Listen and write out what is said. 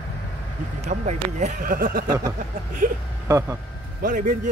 Truyền thống bay phải vậy. Bữa này bên.